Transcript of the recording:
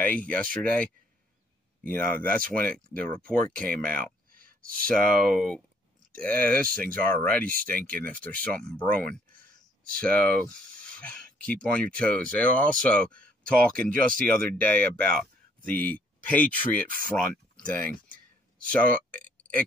Yesterday, you know, that's when the report came out. So this thing's already stinking if there's something brewing. So keep on your toes. They were also talking just the other day about the Patriot Front thing. So it